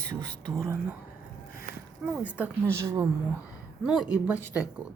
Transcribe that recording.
Цю сторону. Ну, ось так ми живемо. Ну і бачите, як.